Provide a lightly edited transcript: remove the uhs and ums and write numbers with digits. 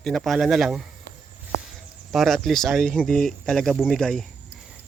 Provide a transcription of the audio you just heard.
Tinapala na lang para at least ay hindi talaga bumigay.